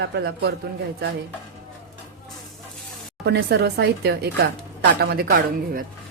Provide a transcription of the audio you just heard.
आपल्याला परतून घ्यायचं आहे. आपण हे सर्व साहित्य एका ताटामध्ये काढून घेऊयात.